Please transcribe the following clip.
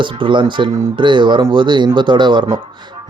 சுற்றுலான்னு சென்று வரும்போது இன்பத்தோடு வரணும்.